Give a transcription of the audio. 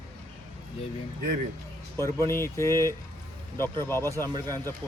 जय भीम. जय भीम. परभणी इथे डॉक्टर बाबासाहेब आंबेडकर यांचा.